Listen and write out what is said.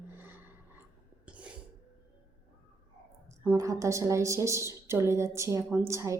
আমার হাতা সেলাই শেষ, চলে যাচ্ছি এখন সাইড।